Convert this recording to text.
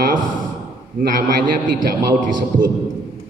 Maaf, namanya tidak mau disebut.